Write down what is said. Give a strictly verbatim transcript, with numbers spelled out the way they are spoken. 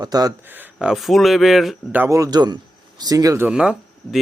অর্থাৎ ফুল ওয়েভের double zone, single zone না।